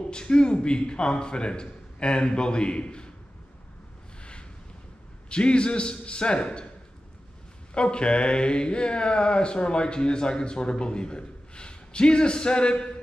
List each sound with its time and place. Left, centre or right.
0.1 s speech: left
4.2 s a sound: left
5.3 s speech: left
7.7 s speech: left